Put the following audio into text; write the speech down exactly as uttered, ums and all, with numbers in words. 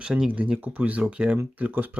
Przenigdy nie kupuj wzrokiem, tylko sprawdź.